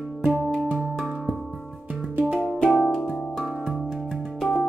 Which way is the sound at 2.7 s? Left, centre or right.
Centre.